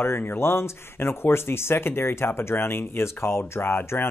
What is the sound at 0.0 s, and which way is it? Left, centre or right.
Speech, left.